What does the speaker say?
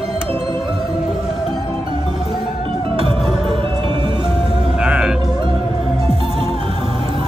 All right.